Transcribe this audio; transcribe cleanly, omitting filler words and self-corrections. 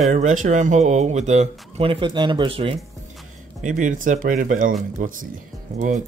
Reshiram Ho-Oh with the 25th anniversary. Maybe it's separated by element. Let's see. We'll